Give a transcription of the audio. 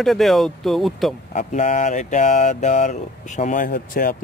এটা দেওয়া উত্তম? আপনার এটা দেওয়ার সময় হচ্ছে।